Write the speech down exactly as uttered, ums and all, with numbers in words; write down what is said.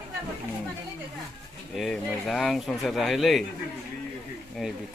ए मोजां संसार जाहैलै। नै।